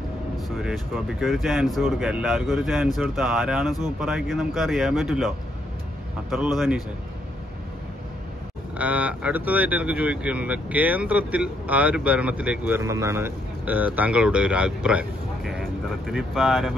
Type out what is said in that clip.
സുരേഷ് ഗോപിക്ക് ഒരു ചാൻസ് കൊടുക്കുക, എല്ലാവർക്കും ഒരു ചാൻസ് കൊടുത്ത് ആരാണ് സൂപ്പറാക്കി നമുക്ക് അറിയാൻ പറ്റില്ലോ. അത്രയുള്ളൂ സനീഷ്. അടുത്തതായിട്ട് എനിക്ക് ചോദിക്കാനുള്ളത്, കേന്ദ്രത്തിൽ ആര് ഭരണത്തിലേക്ക് വരണമെന്നാണ് താങ്കളുടെ ഒരു അഭിപ്രായം? കേന്ദ്രത്തിൽ ഇപ്പൊ ആരെ